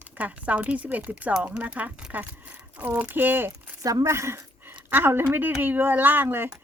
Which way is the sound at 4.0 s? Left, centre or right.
Right.